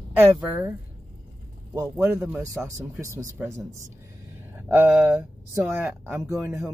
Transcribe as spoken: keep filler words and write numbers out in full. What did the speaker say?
ever. Well, one of the most awesome Christmas presents. Uh, so I, I'm going to Home